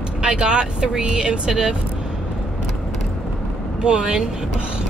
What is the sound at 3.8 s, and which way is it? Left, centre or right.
Speech, right.